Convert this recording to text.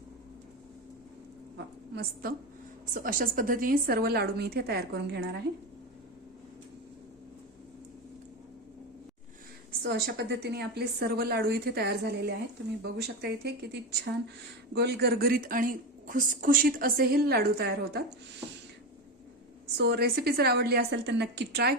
वा, मस्त. सो अशाच पद्धतीने सर्व लाडू मी इथे तयार करून घेणार आहे. सो अशा पद्धतीने आपले सर्व लाडू इथे तयार झालेले आहेत. तुम्ही बघू शकता इथे किती छान गोल गरगरीत आणि खुसखुशीत असे हे लाडू तयार होतात. सो रेसिपी जर आवडली असेल तर नक्की ट्राय.